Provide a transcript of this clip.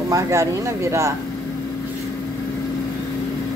Margarina virar.